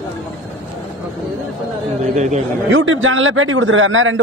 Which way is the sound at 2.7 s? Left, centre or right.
Right.